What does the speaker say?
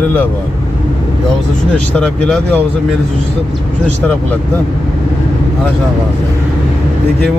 Bor. Yo bo'lmasa shunday shtaraf keladi, yo bo'lmasa militsiya shunday shtaraf qiladida. Ana shunaqa narsa. Keyin.